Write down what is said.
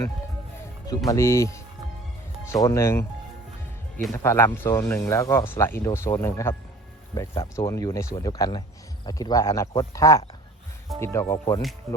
สุมาลี โซนหนึ่ง อินทผลัมโซนหนึ่งแล้วก็สละอินโดโซนหนึ่งนะครับ แบ่งสามโซนอยู่ในสวนเดียวกันนะเราคิดว่าอนาคตถ้า ติดดอกออกผล